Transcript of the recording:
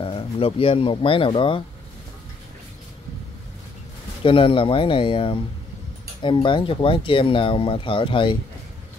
Lột dên một máy nào đó. Cho nên là máy này em bán cho cô bác chị em nào mà thợ thầy.